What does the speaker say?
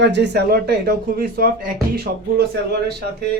যে সালোয়ারটা এটাও খুবই সফট, একই সবগুলো সালোয়ারের সাথে।